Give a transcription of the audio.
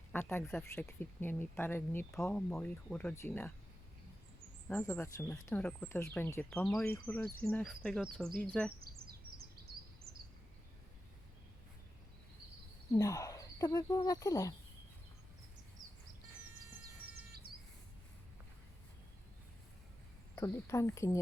A tak zawsze kwitnie mi parę dni po moich urodzinach. No zobaczymy, w tym roku też będzie po moich urodzinach, z tego co widzę. No, to by było na tyle. Tulipanki nie.